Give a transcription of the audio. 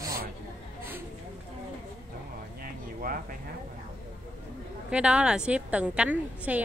Đúng rồi, nhang nhiều quá phải hát. Cái đó là ship từng cánh xe.